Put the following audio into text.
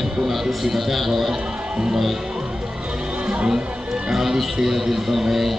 Ficou na torcida até agora, por nós. A lixeira dele também.